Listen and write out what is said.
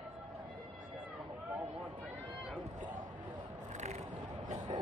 Ball one.